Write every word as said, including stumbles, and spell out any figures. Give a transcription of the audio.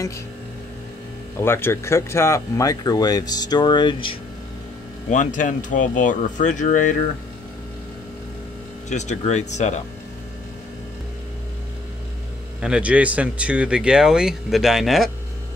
Electric cooktop, microwave storage, one ten twelve volt refrigerator. Just a great setup. And adjacent to the galley, the dinette.